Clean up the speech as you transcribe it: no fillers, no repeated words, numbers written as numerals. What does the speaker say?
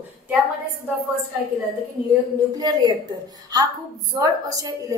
त्यामध्ये सुद्धा फर्स्ट काय केलं जातं की न्यूक्लिअर रिएक्टर हा खूप जड अशा.